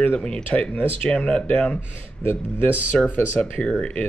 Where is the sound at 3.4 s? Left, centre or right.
Left.